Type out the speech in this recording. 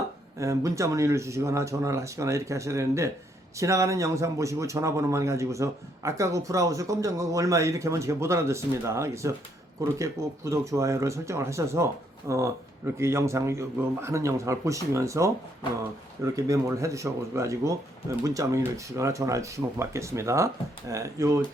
문자 문의를 주시거나 전화를 하시거나 이렇게 하셔야 되는데, 지나가는 영상 보시고 전화번호만 가지고서 아까 그 브라우스 검정 거 얼마 이렇게 하면 제가 못 알아듣습니다. 그래서 그렇게 꼭 구독, 좋아요를 설정을 하셔서 이렇게 영상, 그 많은 영상을 보시면서 이렇게 메모를 해 주셔가지고 문자 문의를 주시거나 전화를 주시면 고맙겠습니다. 요.